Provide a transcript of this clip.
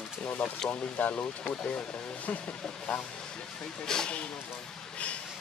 នៅដល់ប្រងដេញតាលូឈួតទេទៅតាម។